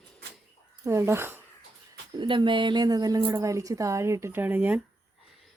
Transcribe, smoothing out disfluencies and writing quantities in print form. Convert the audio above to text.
വേണ്ടോ, ഇതിന്റെ മേലെ നിന്നെല്ലാം കൂടെ വലിച്ച് താഴെ ഇട്ടിട്ടാണ് ഞാൻ.